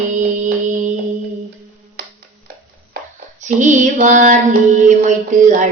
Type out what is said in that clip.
சீவார் நீ மொய்த்து.